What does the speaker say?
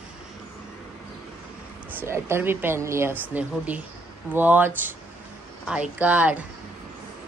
Sweater भी पहन लिया उसने, hoodie, watch, I card.